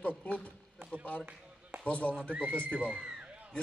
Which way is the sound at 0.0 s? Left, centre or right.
Left.